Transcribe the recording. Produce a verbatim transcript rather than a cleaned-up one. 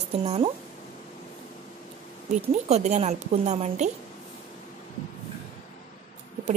వేస్తున్నాను. వీటిని కొద్దిగా నలుపుకుందామండి. ఇప్పుడు.